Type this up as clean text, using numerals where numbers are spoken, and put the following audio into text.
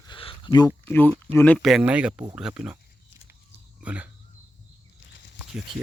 อยู่ในแปลงในก็ปลูกนะครับพี่น้อง ว่านะ เคลีย